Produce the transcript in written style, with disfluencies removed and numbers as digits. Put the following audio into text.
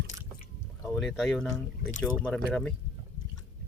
Makahuli tayo ng medyo marami-rami.